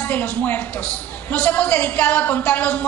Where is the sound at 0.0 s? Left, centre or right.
Centre.